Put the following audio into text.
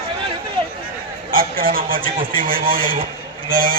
11 नंबरची कुस्ती वैभव.